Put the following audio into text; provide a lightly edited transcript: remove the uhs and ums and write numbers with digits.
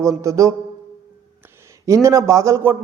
ಬರುವಂಥದ್ದು. ಇಂದಿನ ಬಾಗಲಕೋಟ್.